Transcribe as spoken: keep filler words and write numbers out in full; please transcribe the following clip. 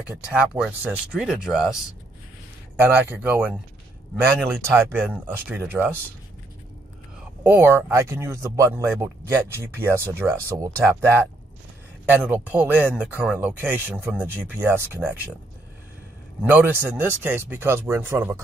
I could tap where it says street address, and I could go and manually type in a street address, or I can use the button labeled Get G P S Address. So we'll tap that, and it'll pull in the current location from the G P S connection. Notice in this case, because we're in front of a